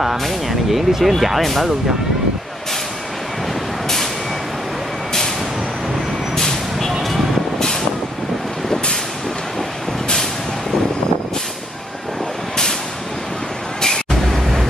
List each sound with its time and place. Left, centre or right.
0.5 s speech: centre
6.3 s vehicle: centre
13.7 s a sound: left